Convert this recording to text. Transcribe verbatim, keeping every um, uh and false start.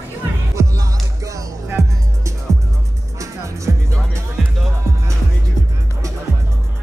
Meet the homie Fernando.